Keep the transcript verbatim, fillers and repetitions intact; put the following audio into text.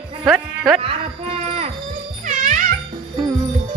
ฮึดฮึด อืม